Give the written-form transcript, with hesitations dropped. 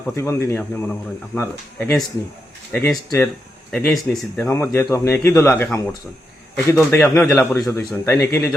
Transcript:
প্রতিবন্ধী নিয়ে আপনি মনে করেন আপনার এগেনস্ট নি, এগেনস্ট নি সিদ্দিক আহমদ, যেহেতু আপনি একই দল আগে কাম করছেন, একই দল থেকে আপনিও জেলা পরিষদ হয়েছেন, তাই একই।